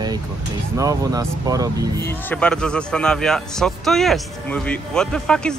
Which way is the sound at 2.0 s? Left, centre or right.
Centre.